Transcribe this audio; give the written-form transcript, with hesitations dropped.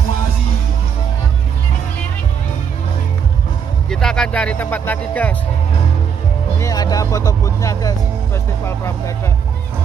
Kita akan cari tempat lagi guys. Ini ada foto boothnya guys, Festival Perahu Gethek.